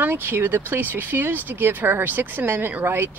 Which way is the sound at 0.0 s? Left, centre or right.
Right.